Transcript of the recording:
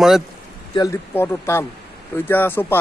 মানে তেল দি পোৱাটো টান। তো এতিয়া চব।